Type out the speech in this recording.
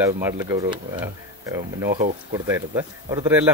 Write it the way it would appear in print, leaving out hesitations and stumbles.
ಮಾಡಲಿಕ್ಕೆ ಅವರು ನೋಹವು ಕೊಡ್ತಾ ಇರುತ್ತೆ. ಅವ್ರ ಹತ್ರ ಎಲ್ಲ.